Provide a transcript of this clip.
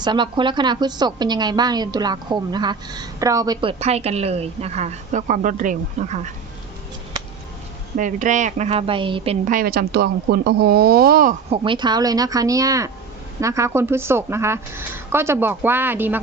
สำหรับคนลัคนาพฤษภเป็นยังไงบ้างในเดือนตุลาคมนะคะ เราไปเปิดไพ่กันเลยนะคะ เพื่อความรวดเร็วนะคะ ใบแรกนะคะ ใบเป็นไพ่ประจำตัวของคุณ โอ้โห หกไม้เท้าเลยนะคะเนี่ยนะคะ คนพฤษภนะคะ ก็จะบอกว่าดี